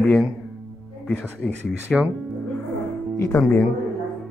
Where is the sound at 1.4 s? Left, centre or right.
Centre.